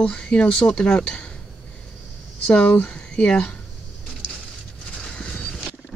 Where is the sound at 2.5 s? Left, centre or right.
Left.